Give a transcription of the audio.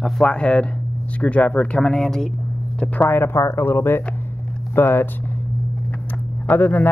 A flathead screwdriver would come in handy to pry it apart a little bit. But other than